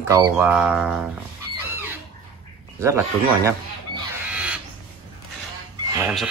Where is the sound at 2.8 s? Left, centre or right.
Centre.